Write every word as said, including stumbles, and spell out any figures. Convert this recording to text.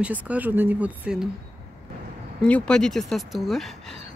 Сейчас скажу на него цену. Не упадите со стула.